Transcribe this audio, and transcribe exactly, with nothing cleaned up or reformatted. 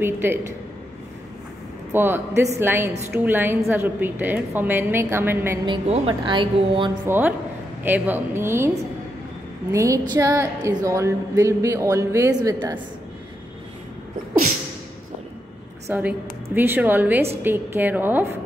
Repeated. For this lines, two lines are repeated. For men may come and men may go, but I go on for ever. Means nature is all will be always with us. Sorry. Sorry. We should always take care of.